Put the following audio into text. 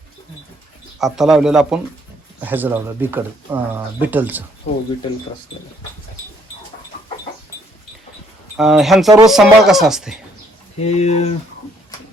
आता लावलेलं आपण ह्याचं लावलं बिकड बिटलचं. हो, बिटल क्रॉस केलं. ह्यांचा रोज सांभाळ कसा असते? हे.